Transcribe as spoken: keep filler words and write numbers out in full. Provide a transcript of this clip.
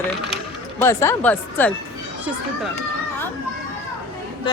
बस हा, बस, चल, शिस्तीत राहा.